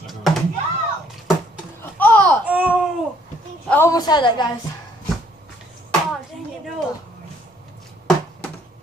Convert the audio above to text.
No! Oh! Oh! I almost had that, guys. Oh, dang it, no.